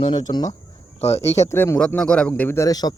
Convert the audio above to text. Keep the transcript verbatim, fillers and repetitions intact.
উন্নয়নের জন্য। তো এই ক্ষেত্রে মুরাদনগর এবং দেবিদ্বারের সব।